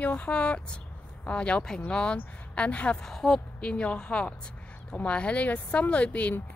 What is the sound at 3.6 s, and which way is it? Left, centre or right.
Speech, left.